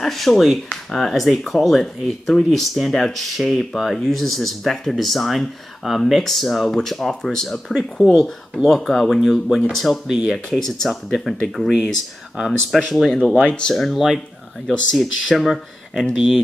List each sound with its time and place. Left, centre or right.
0.0 s speech: centre
10.0 s speech: centre
10.3 s speech: centre
12.4 s speech: centre
13.3 s speech: left
13.9 s speech: centre
16.2 s speech: centre